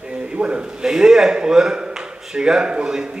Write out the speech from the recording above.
Y bueno, la idea es poder llegar por distintos